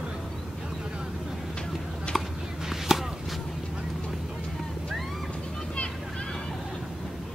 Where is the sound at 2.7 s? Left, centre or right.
Centre.